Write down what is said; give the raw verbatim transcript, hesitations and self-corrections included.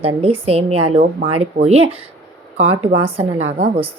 సేమ్యాలు మాడిపోయి కాటు వాసనలాగా వస్తుంది.